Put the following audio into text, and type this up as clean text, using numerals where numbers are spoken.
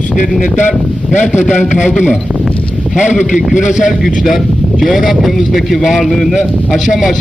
Üstlerine dert eden kaldı mı? Halbuki küresel güçler coğrafyamızdaki varlığını aşama